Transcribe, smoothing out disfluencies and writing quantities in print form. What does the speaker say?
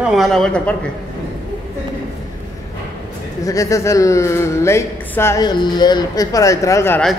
Vamos a dar la vuelta al parque. Dice que este es el Lakeside, es para entrar al garage.